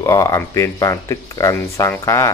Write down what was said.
ဢေႃႈ ဢမ်ႇပဵၼ်ပၢင်တိုၵ်းၵၼ်သင်ၶႃႈ။